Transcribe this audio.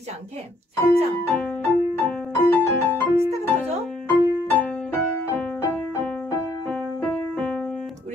않게 살짝 스타카토죠?